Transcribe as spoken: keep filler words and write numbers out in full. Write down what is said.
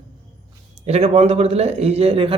এটাকে বন্ধ করে দিলে এই যে রেখা।